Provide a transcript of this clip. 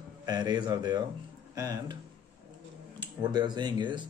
Arrays are there, and what they are saying is